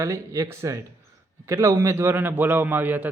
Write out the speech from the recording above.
61. કેટલા ઉમેદવારોને બોલાવવામાં આવ્યા હતા?